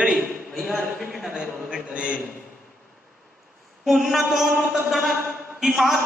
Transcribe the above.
ಹೇಳಿ ಅಯ್ಯಾರ್ ಕಿಟ್ಟಣ್ಣರಾಯರವರು ಹೇಳ್ತಾರೆ. ಉನ್ನತೋನ್ನತ ಗಣ ಹಿಮಾ.